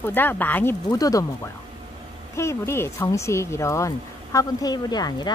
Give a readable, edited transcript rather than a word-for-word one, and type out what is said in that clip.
보다 많이 못 얻어먹어요. 테이블이 정식 이런 화분 테이블이 아니라.